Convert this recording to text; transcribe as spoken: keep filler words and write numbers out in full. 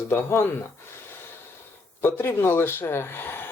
Бездоганна. Потрібно лише.